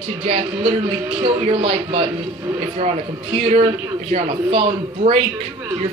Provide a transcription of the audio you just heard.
To death, literally kill your like button. If you're on a computer, if you're on a phone, break your